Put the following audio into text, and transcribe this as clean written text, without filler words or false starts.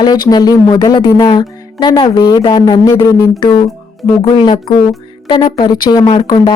ಕಾಲೇಜ್ನಲ್ಲಿ ಮೊದಲ ದಿನ ನನ್ನ ವೇದ ನನ್ನೆದುರು ನಿಂತು ಮುಗುಳ್ನಕ್ಕು ತನ್ನ ಪರಿಚಯ ಮಾಡ್ಕೊಂಡ.